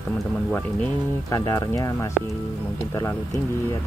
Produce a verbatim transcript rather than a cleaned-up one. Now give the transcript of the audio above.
Teman-teman buat ini kadarnya masih mungkin terlalu tinggi.